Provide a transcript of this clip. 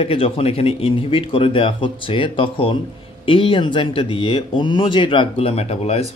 যখন এখানে ইনহিবিট করে দেওয়া হচ্ছে, তখন এই এনজাইমটা দিয়ে অন্য যে ড্রাগগুলো মেটাবলাইজ